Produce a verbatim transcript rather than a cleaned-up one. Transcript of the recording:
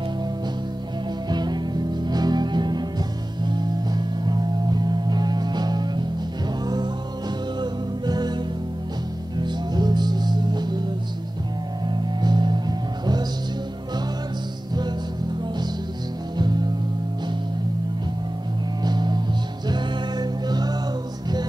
Call her name. She looks the same as you. Question marks stretched across her skin. She dangles.